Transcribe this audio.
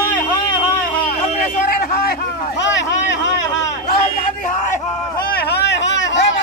हाय हाय हाय। Kalpana Soren हाय हाय। हाय हाय हाय हाय। Rahul Gandhi हाय हाय। हाय हाय हाय।